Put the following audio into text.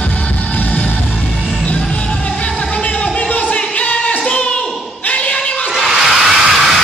La ganadora de Canta Conmigo 2012 eres tú, Eliani Vázquez.